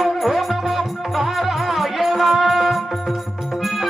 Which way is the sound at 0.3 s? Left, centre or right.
Centre.